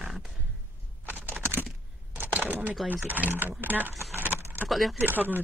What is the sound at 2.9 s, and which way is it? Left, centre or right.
Speech, right.